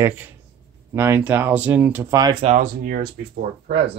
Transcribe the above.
9,000 to 5,000 years before present.